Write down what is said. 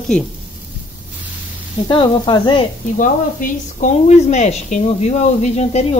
Aqui. Então eu vou fazer igual eu fiz com o Smash. Quem não viu é o vídeo anterior.